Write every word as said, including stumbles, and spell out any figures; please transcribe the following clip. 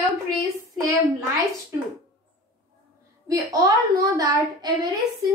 Trees save lives too. We all know that a very